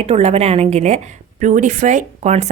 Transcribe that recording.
ആയിട്ടുള്ളവരാണെങ്കിൽ purify.